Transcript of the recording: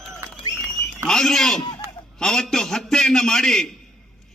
ಆದ್ರೂ ಅವತ್ತು ಹತ್ಯೆಯನ್ನ ಮಾಡಿ.